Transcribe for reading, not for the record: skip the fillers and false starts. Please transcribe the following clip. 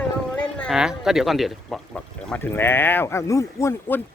ลงเล่นน้ำ ฮะก็เดี๋ยวก่อนเดี๋ยวบอกเดี๋ยวมาถึงแล้วอ้าวนู่นอ้วนอ้วน.